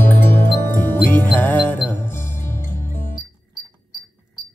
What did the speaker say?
And we had us.